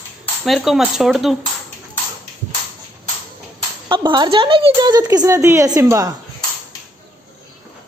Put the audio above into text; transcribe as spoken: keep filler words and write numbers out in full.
मेरे को मत छोड़ दूं। अब बाहर जाने की इजाजत किसने दी है सिम्बा?